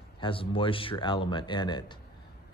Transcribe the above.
Has a moisture element in it.